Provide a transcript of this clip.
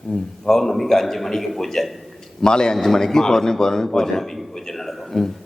பௌர்ணமிக்கு 5 மணிக்கு பூஜை. மாலை 5 மணிக்கு பௌர்ணமி பூஜை. பௌர்ணமிக்கு பூஜை நடக்கும்.